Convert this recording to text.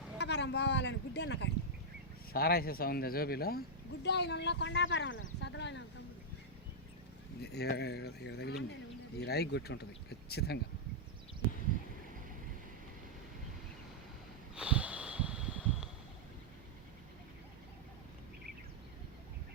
కొండాపురం పోవాలని గుడ్డన్న కాడి. సారాయి సీసా ఉందా జోబీలో? గుడ్డ ఆయన కొండాపురంలో సదలైన తమ్ముడు. ఇక్కడ తగిలింది. ఈ రాయి కొట్టి ఉంటుంది ఖచ్చితంగా.